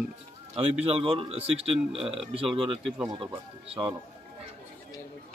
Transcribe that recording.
আমি বিশালগড় 16 বিশালগড়ের তিপ্রা মথার প্রার্থী শাহ আলম।